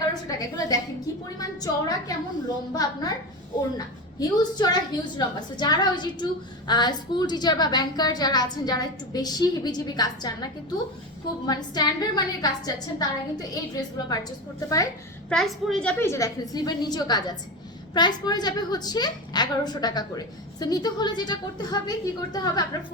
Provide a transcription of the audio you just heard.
1100 টাকা। এগুলো দেখেন কি পরিমাণ চওড়া, কেমন লম্বা আপনার ওড়না, হিউজ চড়া, হিউজ লম্বা। সো যারা ওই যে একটু স্কুল টিচার বা ব্যাংকার যারা আছেন, যারা একটু বেশি হেভিজিবি কাজ চান না কিন্তু খুব মানে স্ট্যান্ডার্ড মানের কাজ চাচ্ছেন, তারা কিন্তু এই ড্রেসগুলো পারচেস করতে পারেন। প্রাইস পড়ে যাবে, এই যে দেখেন স্লিভের নিচেও কাজ আছে, প্রাইস পড়ে যাবে হচ্ছে 1100 টাকা করে। সো নিতে হলে যেটা করতে হবে, কি করতে হবে, আপনার।